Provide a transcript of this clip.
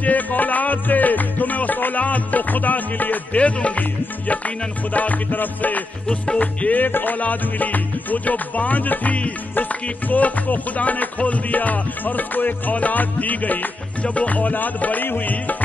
एक औलाद दे तो मैं उस औलाद को खुदा के लिए दे दूंगी। यकीनन खुदा की तरफ से उसको एक औलाद मिली। वो जो बांझ थी उसकी कोख को खुदा ने खोल दिया और उसको एक औलाद दी गई। जब वो औलाद बड़ी हुई।